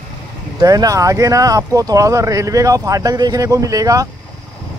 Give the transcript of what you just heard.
Then आगे ना आपको थोड़ा सा रेलवे का फाटक देखने को मिलेगा।